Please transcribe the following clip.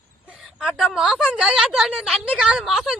అట్లా మోసం చేయొద్దండి, నన్ను కాదు మోసం.